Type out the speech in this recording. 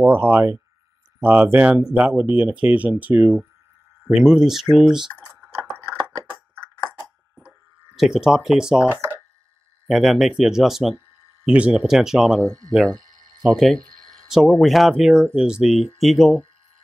Or high, then that would be an occasion to remove these screws, take the top case off, and then make the adjustment using the potentiometer there. Okay, so what we have here is the Eagle.